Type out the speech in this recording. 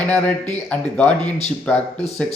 Minority and Guardianship Act.